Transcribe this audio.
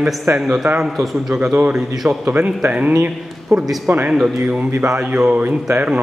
Investendo tanto su giocatori 18-20 anni, pur disponendo di un vivaio interno.